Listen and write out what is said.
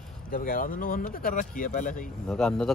जब कह रहा हूँ हमने तो कर रखी है पहले से ही। हमने तो।